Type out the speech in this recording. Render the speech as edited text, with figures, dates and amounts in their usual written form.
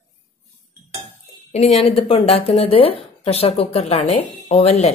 ഇനി ഞാനിതിപ്പോൾ ഉണ്ടാക്കുന്നത് പ്രഷർ കുക്കറിലാണ്, ഓവനിലല്ല.